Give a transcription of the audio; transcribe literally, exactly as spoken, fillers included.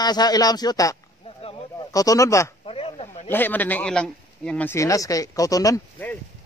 Sa ilam si Uta. Kautonon ba? Lahi man din ang ilang yung mansinas kay kautonon.